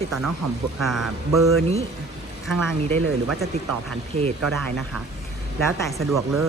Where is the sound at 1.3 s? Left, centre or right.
Right.